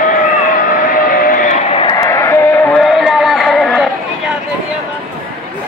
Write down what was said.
Qué buena la.